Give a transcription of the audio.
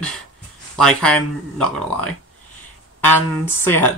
Like, I'm not gonna lie. And so yeah,